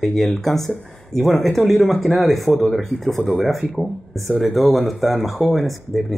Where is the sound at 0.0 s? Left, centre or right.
Centre.